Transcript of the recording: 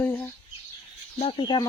બાકી તો આમાં.